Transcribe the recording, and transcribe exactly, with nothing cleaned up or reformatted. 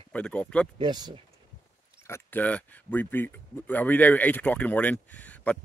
By the golf club. Yes, sir. At uh, we be I'll be there at eight o'clock in the morning, but.